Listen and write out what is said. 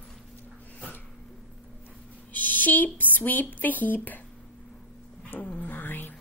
Sheep sweep the heap. Oh my.